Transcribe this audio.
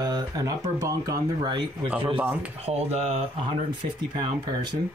An upper bunk on the right, which upper bunk. Hold a 150-pound person.